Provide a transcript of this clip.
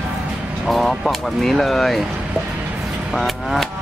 อ๋อ ปอกแบบนี้เลย ป้า